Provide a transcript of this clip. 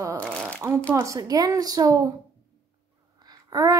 I'm gonna pause again, so alright.